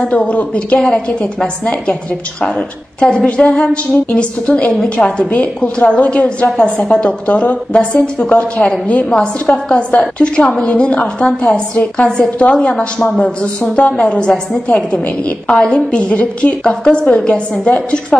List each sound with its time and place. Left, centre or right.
0.0 s a woman's voice: centre
3.0 s a woman's voice: centre